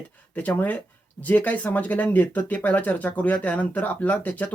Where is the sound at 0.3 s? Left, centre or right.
Centre.